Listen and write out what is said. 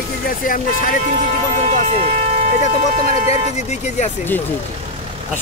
KG আছে, আপনি 3.5 KG পর্যন্ত আছে। এটা তো বর্তমানে 1.5 কেজি 2 কেজি আছে। জি জি জি।